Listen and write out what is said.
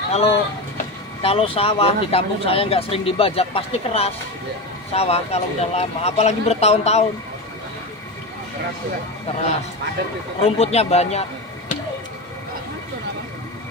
Kalau sawah di kampung saya nggak sering dibajak pasti keras. Sawah kalau udah lama, apalagi bertahun-tahun. Keras. Rumputnya banyak.